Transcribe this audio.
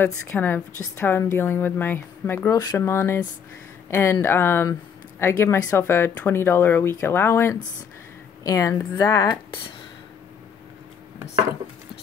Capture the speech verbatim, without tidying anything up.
It's kind of just how I'm dealing with my, my grocery monies. And um, I give myself a twenty dollar a week allowance, and that, let's see.